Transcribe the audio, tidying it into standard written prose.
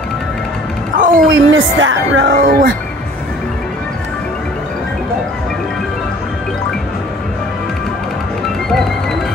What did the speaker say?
Oh, we missed that row.